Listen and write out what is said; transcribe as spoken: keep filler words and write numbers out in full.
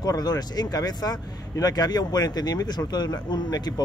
Corredores en cabeza y en la que había un buen entendimiento y sobre todo una, un equipo.